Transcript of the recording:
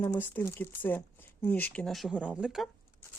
Намистинки — це ніжки нашого равлика.